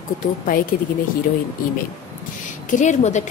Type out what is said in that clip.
తో పైకెదిగిన హీరోయిన్ ఈమె. కెరియర్ మొదట్లో.